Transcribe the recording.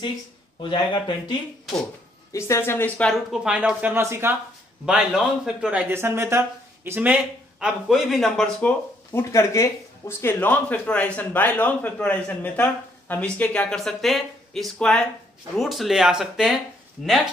6 हो जाएगा 24। इस तरह से हमने स्क्वायर रूट को फाइंड आउट करना सीखा by long factorisation method. इसमें अब कोई भी नंबर्स को पुट करके उसके long factorization by long factorization method हम इसके क्या कर सकते हैं, स्क्वायर रूट्स ले आ सकते हैं। नेक्स्ट।